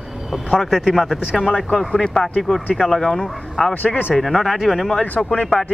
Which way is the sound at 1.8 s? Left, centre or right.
Centre.